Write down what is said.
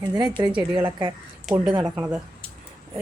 എന്തിനാ ഇത്രയും ചെടികളൊക്കെ കൊണ്ട് നടക്കണത്?